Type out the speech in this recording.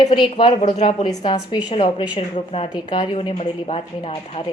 ફરી એકવાર વડોદરા પોલીસના સ્પેશિયલ ઓપરેશન ગ્રુપના અધિકારીઓને મળેલી બાતમીના આધારે.